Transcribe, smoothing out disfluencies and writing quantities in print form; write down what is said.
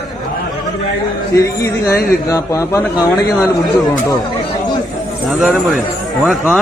ശരിക്കും ഇത് കഴിഞ്ഞ് പാപ്പാന്റെ കവണയ്ക്ക് നാല് പൊടിച്ചു കൊടുക്കണം കേട്ടോ. ഞാൻ കാര്യം പറയാം, ഓനെ.